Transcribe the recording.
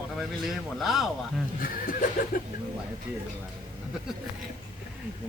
ทำไมไม่รื้อให้หมดแล้วอ่ะ ไม่ไหวพี่ไม่ไหว